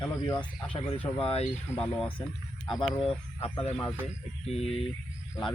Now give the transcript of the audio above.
Hello viewers, আশা করি সবাই ভালো আছেন। আবারও আপনাদের মাঝে একটি লাভ।